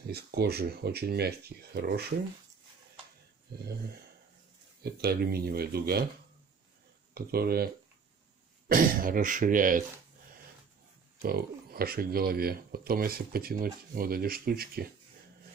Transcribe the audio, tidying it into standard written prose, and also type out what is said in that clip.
Из кожи очень мягкие, хорошие. Это алюминиевая дуга, которая расширяет по вашей голове. Потом, если потянуть вот эти штучки,